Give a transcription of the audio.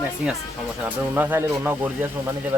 Matching আছে, সমস্যা নেই। আপনি ওনা চাইলে ওনা গর্জিয়াস ওনা নিতে পারেন।